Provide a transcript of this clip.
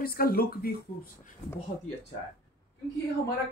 इसका लुक भी खूब बहुत ही अच्छा है, क्योंकि ये हमारा।